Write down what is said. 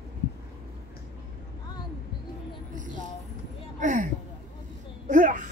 啊，你这一分钱不小，你。